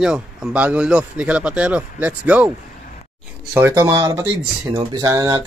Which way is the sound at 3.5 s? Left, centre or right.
Centre.